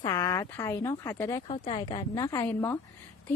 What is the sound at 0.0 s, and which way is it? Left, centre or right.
Speech, centre.